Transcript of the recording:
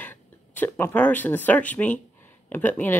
Took my purse and searched me and put me in a